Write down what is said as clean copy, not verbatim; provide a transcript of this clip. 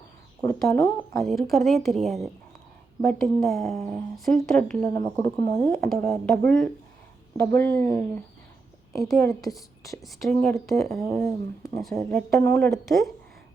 கொடுத்தாலும் அது இருக்கிறதே தெரியாது. பட் இந்த சில்க் த்ரெட்டில் நம்ம கொடுக்கும்போது அதோட டபுள் டபுள் இது எடுத்து ஸ்ட்ரிங் எடுத்து, அதாவது ரெட்டை நூல் எடுத்து.